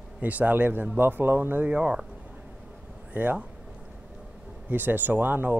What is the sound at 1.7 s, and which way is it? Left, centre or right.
Speech, right.